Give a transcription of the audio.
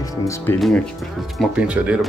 Tem um espelhinho aqui pra fazer tipo uma penteadeira.